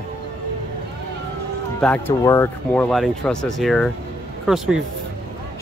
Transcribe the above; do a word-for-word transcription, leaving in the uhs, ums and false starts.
Back to work, more lighting trusses here. Of course, we've